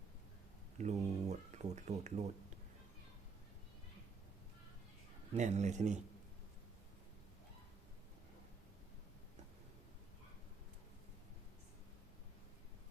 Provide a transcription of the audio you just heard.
ลูดลูดลูดลูด แน่นเลยที่นี่